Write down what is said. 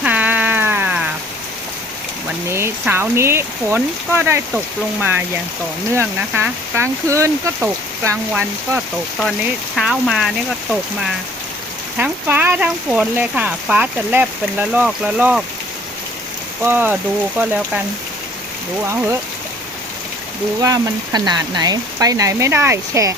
ค่ะ วันนี้เช้านี้ฝนก็ได้ตกลงมาอย่างต่อเนื่องนะคะ กลางคืนก็ตกกลางวันก็ตกตอนนี้เช้ามานี่ก็ตกมา ทั้งฟ้าทั้งฝนเลยค่ะ ฟ้าจะแลบเป็นระลอกระลอก ก็ดูก็แล้วกัน ดูเอาเหอะ ดูว่ามันขนาดไหน ไปไหนไม่ได้แฉะ